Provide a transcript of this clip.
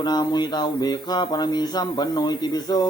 Karuṇā muditā upekkhā pāramī sampanno, itipi so